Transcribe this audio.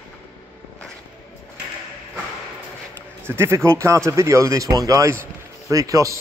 It's a difficult car to video, this one, guys, because